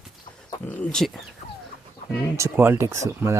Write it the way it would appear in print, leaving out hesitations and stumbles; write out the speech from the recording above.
మంచి మంచి క్వాలిటీస్. మరి.